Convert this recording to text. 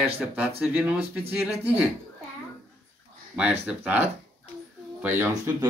Ai așteptat să vină oaspeții la tine? Da. M-ai așteptat? Păi eu nu știu, tu.